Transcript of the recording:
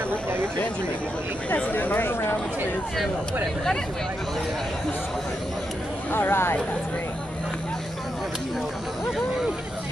You guys are doing great. Whatever. All right, that's great. Woohoo!